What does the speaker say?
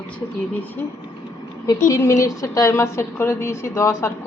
দিয়ে দিয়েছি। 15 মিনিটসের timer set করে দিয়েছি, 10 আর।